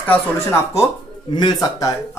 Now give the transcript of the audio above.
का सॉल्यूशन आपको मिल सकता है।